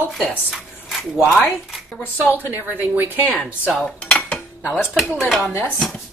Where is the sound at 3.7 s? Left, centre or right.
Centre.